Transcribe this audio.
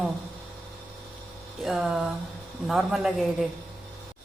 ನಾರ್ಮಲಾಗೇ ಇದೆ.